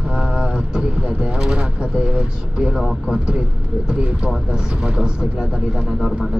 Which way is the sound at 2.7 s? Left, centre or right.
Centre.